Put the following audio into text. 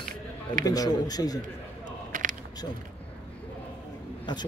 We've been short all season. So that's